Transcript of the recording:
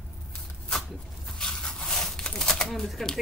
Oh, this is gonna take.